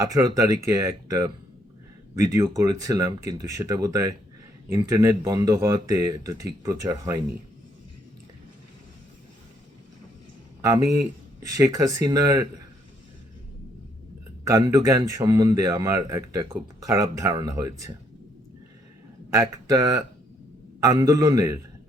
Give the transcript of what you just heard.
18 তারিখে একটা ভিডিও করেছিলাম, কিন্তু সেটা বোধহয় ইন্টারনেট বন্ধ হওয়াতে এটা ঠিক প্রচার হয়নি। আমি শেখ হাসিনার কাণ্ডজ্ঞান সম্বন্ধে আমার একটা খুব খারাপ ধারণা হয়েছে। একটা আন্দোলনের